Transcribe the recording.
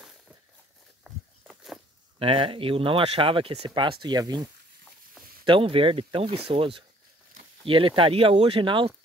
Né? Eu não achava que esse pasto ia vir tão verde, tão viçoso. E ele estaria hoje na